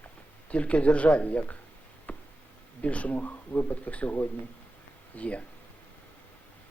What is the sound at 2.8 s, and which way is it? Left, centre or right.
A man's voice, left.